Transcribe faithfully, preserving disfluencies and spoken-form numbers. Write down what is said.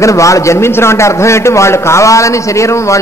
కానీ వాళ్ళు జన్మించడం అంటే అర్థం ఏంటి? వాళ్ళు కావాలని శరీరం వాళ్ళు.